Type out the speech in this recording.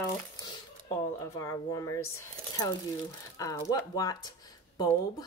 All of our warmers tell you what watt bulb.